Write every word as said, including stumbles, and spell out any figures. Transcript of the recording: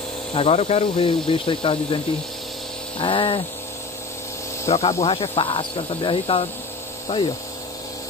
Agora eu quero ver o bicho aí que tava dizendo que é, trocar a borracha é fácil, quero saber aí, tá, tá aí, ó.